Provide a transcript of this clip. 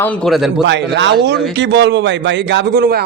Round করে দেন ভাই, round কি বলবো ভাই, ভাই গাভি কোনো ভাই।